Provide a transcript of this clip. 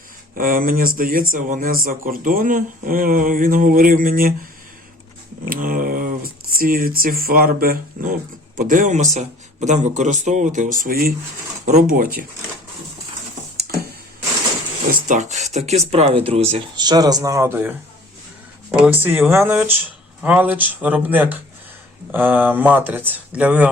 Мені здається, вони з-за кордону. Він говорив мені ці фарби. Ну, подивимося, будемо використовувати у своїй роботі. Ось так. Такі справи, друзі. Ще раз нагадую. Олексій Євгенович Галич, виробник матриць для